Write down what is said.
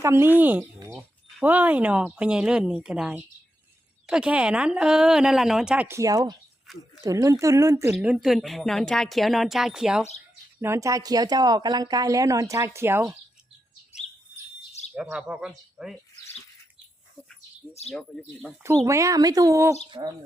กำนี่ โอ้ เว้ยหนอพ่อใหญ่เลื่อนนี่ก็ได้ ก็แค่นั้น เออ นั่นละหนอนชาเขียว ตุนลุ่นตุนลุ่นตุนลุ่นตุนหนอนชาเขียวหนอนชาเขียวหนอนชาเขียวจะออกกำลังกายแล้วหนอนชาเขียว เดี๋ยวถามพ่อก่อนเฮ้ยเดี๋ยวไปยุบมา ถูกไหมอ่ะ ไม่ถูก